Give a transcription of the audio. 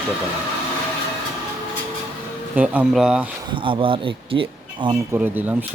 তো আমরা আবার একটি অন করে দিলাম।